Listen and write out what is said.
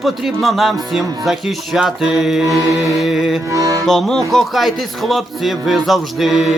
Потрібно нам всім захищати. Тому кохайтесь, хлопці, ви завжди.